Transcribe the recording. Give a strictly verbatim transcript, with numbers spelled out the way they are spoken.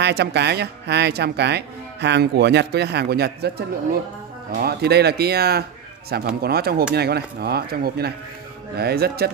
hai trăm cái nhá, hai trăm cái. Hàng của Nhật có nhá, hàng của Nhật rất chất lượng luôn. Đó, thì đây là cái uh, sản phẩm của nó trong hộp như này các bạn này. Đó, trong hộp như này. Đấy, rất chất.